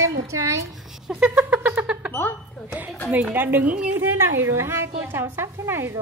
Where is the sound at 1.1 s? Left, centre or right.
Centre.